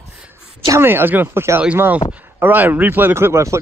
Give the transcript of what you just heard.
Damn it, I was going to flick it out his mouth. All right, replay the clip where I flicked.